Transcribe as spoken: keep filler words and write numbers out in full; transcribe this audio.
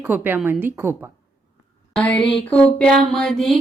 खोप्यामंदी खोपा. अरे खोप्यामध्ये.